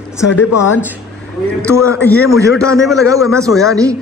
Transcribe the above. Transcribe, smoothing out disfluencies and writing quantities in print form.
5:30। तो ये मुझे उठाने पे लगा हुआ है, मैं सोया नहीं।